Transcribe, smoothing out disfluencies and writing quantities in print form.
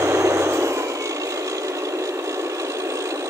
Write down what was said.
(no speech)